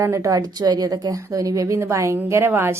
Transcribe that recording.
കേട്ടോ അടിച്ചു വാരിയതൊക്കെ. ധോനി ബേബി ഇന്ന് ഭയങ്കര വാശി.